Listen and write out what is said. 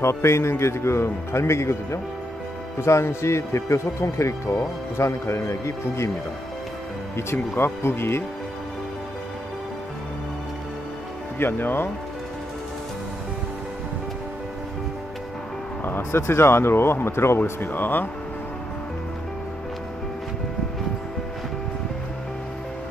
저 앞에 있는 게 지금 갈매기거든요. 부산시 대표 소통 캐릭터 부산 갈매기 부기입니다. 이 친구가 부기. 부기 안녕. 세트장 안으로 한번 들어가 보겠습니다.